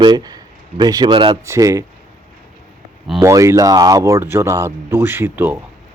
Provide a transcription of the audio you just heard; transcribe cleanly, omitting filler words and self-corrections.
ভেসে বেড়াচ্ছে ময়লা আবর্জনা দূষিত।